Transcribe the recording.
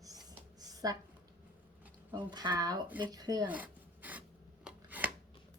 ซัก รองเท้าด้วยเครื่อง